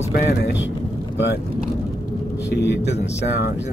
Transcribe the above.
Spanish, but she doesn't